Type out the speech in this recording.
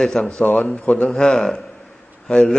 ได้สั่งสอนคนทั้งห้า ให้